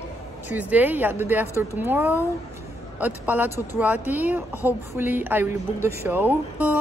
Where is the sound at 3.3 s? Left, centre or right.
Centre.